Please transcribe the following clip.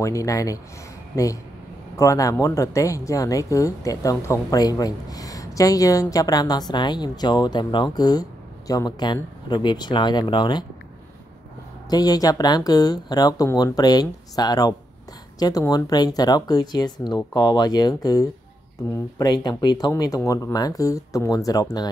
នេះដែរនេះគ្រាន់តែមុនរទេះអញ្ចឹងអានេះគឺតកតងធុងប្រេងវិញអញ្ចឹងយើងចាប់ផ្ដើមដោះស្រាយខ្ញុំចូលតែម្ដងគឺចូលមកកាន់របៀបឆ្លើយតែម្ដងណាអញ្ចឹងយើងចាប់ផ្ដើមគឺរកទម្ងន់ប្រេងសរុបអញ្ចឹងទម្ងន់ប្រេងសរុបគឺជាសំណួរករបស់យើងគឺប្រេងទាំងពីរធុងមានទម្ងន់ប្រមាណគឺទម្ងន់សរុបហ្នឹងហើយ។